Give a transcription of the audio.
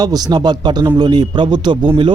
హుస్నాబాద్ పట్టణంలోని ప్రభుత్వ భూమిలో